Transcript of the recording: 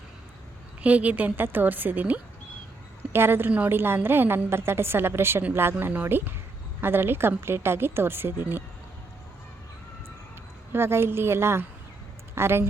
ಹೇಗಿದೆ ಅಂತ ತೋರಿಸಿದ್ದೀನಿ. ಯಾರಾದರೂ ನೋಡಿಲ್ಲ ಅಂದರೆ ನನ್ನ ಬರ್ತಡೇ ಸೆಲೆಬ್ರೇಷನ್ ವ್ಲಾಗ್ನ ನೋಡಿ, ಅದರಲ್ಲಿ ಕಂಪ್ಲೀಟಾಗಿ ತೋರಿಸಿದ್ದೀನಿ. ಇವಾಗ ಇಲ್ಲಿ ಎಲ್ಲ ಅರೇಂಜ್.